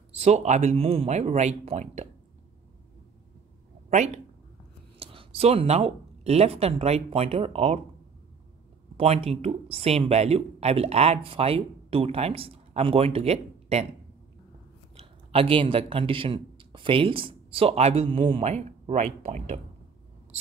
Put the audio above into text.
So I will move my right pointer, right? So now left and right pointer are pointing to same value. I will add 5 2 times. I'm going to get 10. Again the condition fails, so I will move my right pointer.